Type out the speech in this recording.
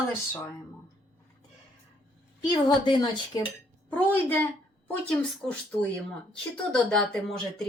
Залишаємо. Півгодиночки пройде, потім скуштуємо. Чи то додати, може,